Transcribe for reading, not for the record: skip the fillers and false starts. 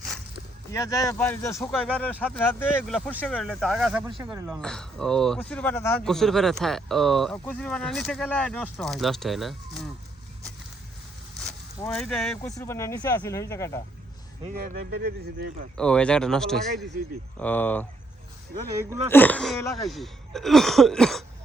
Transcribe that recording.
ইয়া যায় পানি যে শুকাইবার সাথে সাথে এগুলা পরিষ্কার করে তো আগাছা পরিষ্কার করে লন। ও। কচুরি পাতা ধান। কচুর পানা ও। কচুরি পাতা নিচে গেলে নষ্ট হয়। নষ্ট হয় না? ও এই যে এই কচুরি পাতা নিচে আছিল এই জায়গাটা, এই জায়গাটা বেরিয়ে দিছি তো এইবার। ও, এই জায়গাটা নষ্ট হয়েছে। লাগাই দিছি এটি। ও। এইগুলোর সাথে নিয়ে লাগাইছি।